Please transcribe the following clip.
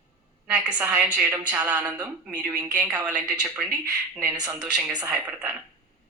నాకు సహాయం చేయడం చాలా ఆనందం. మీరు ఇంకేం కావాలంటే చెప్పండి, నేను సంతోషంగా సహాయపడతాను.